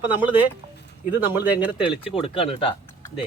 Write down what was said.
അപ്പൊ നമ്മളിത് എങ്ങനെ തെളിച്ച് കൊടുക്കാണ് കേട്ടാ. ഇതേ.